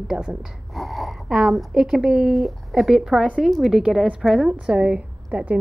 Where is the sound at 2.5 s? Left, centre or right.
Centre.